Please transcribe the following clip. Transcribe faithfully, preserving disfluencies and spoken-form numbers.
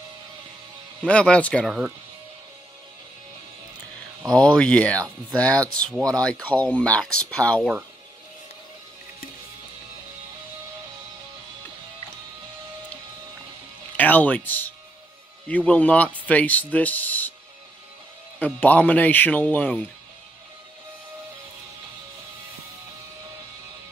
Well, that's gotta hurt. Oh yeah, that's what I call max power. Alex, you will not face this abomination alone.